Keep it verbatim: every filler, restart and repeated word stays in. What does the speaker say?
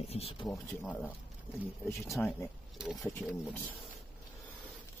You can support it like that. And as you tighten it, it will fit it inwards.